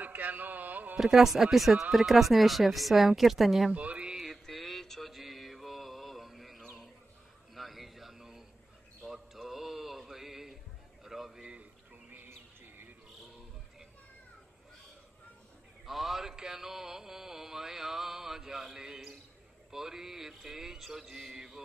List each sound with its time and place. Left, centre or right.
0.0 s carnatic music: right
0.9 s speech: centre
3.7 s speech: right
4.2 s mantra: centre
7.5 s a sound: centre
12.6 s bird: right
15.8 s mantra: centre
18.7 s a sound: centre
19.7 s mantra: centre